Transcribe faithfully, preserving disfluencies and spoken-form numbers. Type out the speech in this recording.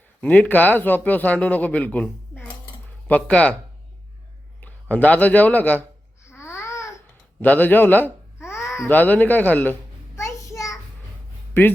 नीट खा, सोप्यावर सांडू नको बिलकुल. पक्का? आणि दादा जेवला का? दादा जेवला? दादाने काय खाल्लं? पीस.